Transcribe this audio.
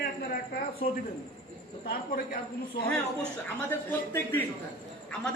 আপনারা একটা শো দিবেন, তো তারপরে কি আর কোনো শো? হ্যাঁ, অবশ্যই। আমাদের প্রত্যেক দিন আমাদের।